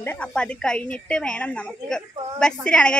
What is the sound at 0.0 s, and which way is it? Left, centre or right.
A woman's voice, centre.